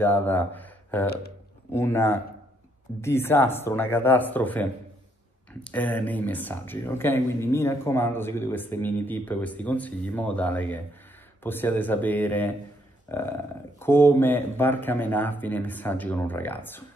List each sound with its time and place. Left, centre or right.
0.0 s speech: centre
1.0 s speech: left
1.7 s speech: centre